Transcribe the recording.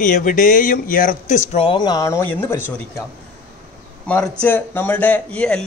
എവിടെയും earth strong ആണോ എന്ന് പരിശോധിക്കാം. മറിച്ച് നമ്മളുടെ ഈ